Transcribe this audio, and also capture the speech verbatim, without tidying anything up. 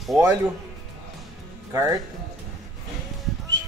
Óleo, cárter.